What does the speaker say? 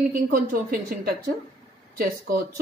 దీనికి ఇంకొంచెం finishing touch చేసుకోవచ్చు.